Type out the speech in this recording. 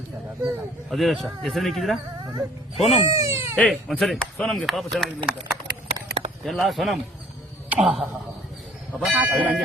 15 ವರ್ಷ. ಹೆಸರು ಇಕ್ಕಿದ್ದೀರಾ? ಸೋನಮ್. ಏ, ಒಂದ್ಸರಿ ಸೋನಮ್ಗೆ, ಪಾಪ ಚೆನ್ನಾಗಿರ್ಲಿ ಅಂತ ಎಲ್ಲ. ಸೋನಮ್ ಪಾಪ ಅದನ್ನ ಹಂಗೆ.